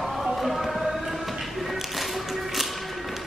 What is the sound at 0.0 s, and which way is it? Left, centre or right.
Music, centre.